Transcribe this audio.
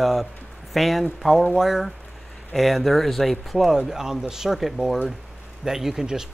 Fan power wire, and there is a plug on the circuit board that you can just